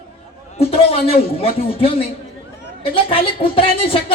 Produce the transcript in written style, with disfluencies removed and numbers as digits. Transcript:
કૂતરો અને ઊંઘમાંથી ઉઠ્યો નહીં, એટલે ખાલી કૂતરાની શકલ.